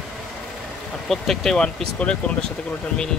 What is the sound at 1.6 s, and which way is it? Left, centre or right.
Speech, centre.